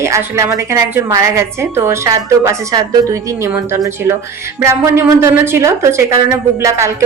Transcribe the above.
আসলে আমাদের এখানে একজন মারা গেছে, তো শ্রাদ্ধ বাসে শ্রাদ্ধ 2 দিন নিমন্ত্রণ ছিল, ব্রাহ্মণ নিমন্ত্রণ ছিল। তো সে কারণে বুবলা কালকে।